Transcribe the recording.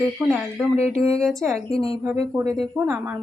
দেখুন একদম রেডি হয়ে গেছে। একদিন এইভাবে করে দেখুন আমার।